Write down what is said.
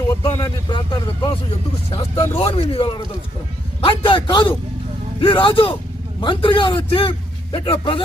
ఉద్దానాన్ని ప్రాంతాన్ని విధ్వంసం ఎందుకు చేస్తాను అని మేము ఇవాళ తెలుసుకున్నాం. అంతేకాదు, ఈ రోజు మంత్రి గారు వచ్చి ఇక్కడ ప్రజ